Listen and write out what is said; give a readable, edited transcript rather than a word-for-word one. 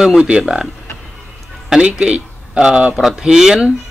មួយទៀតបាទអានេះគេប្រធាន។